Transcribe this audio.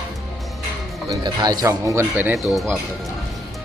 เพิ่นกระทายช่องของเพิ่นไปในตัวพร้อมครับผม